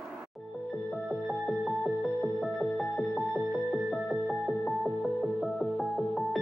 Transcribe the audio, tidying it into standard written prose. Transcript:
(no speech)